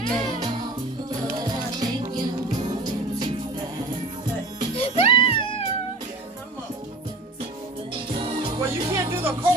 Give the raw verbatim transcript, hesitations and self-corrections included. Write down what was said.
Come on. Well, you can't do the